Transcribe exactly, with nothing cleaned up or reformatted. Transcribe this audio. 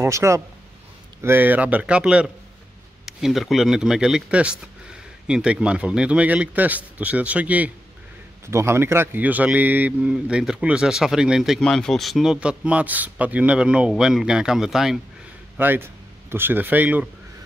For scrap, the rubber coupler, intercooler need to make a leak test, intake manifold need to make a leak test to see that it's okay, don't have any crack. Usually the intercoolers are suffering, the intake manifolds not that much, but you never know when will gonna come the time, right, to see the failure.